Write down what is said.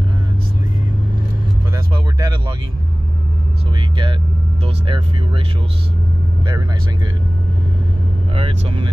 It's lean. But that's why we're data logging, so we get those air fuel ratios very nice and good. All right, so I'm gonna